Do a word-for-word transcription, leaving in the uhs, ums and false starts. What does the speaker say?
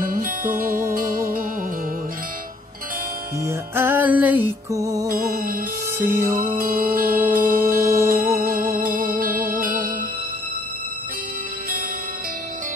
Ito'y iaalay ko sa'yo.